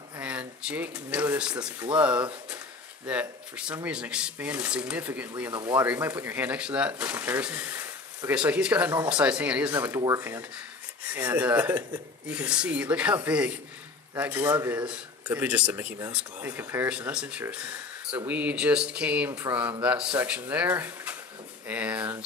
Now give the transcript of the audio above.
And Jake noticed this glove that for some reason expanded significantly in the water. You might put your hand next to that for comparison. Okay, so he's got a normal sized hand. He doesn't have a dwarf hand. And you can see, look how big that glove is. Could be just a Mickey Mouse glove. In comparison, that's interesting. So we just came from that section there, and